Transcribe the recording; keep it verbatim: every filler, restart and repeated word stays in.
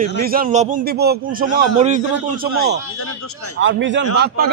মিজান লবণ দিব কোন সময়, মরিচ দিব কোন সময়, আর মিজান ভাত পাকা।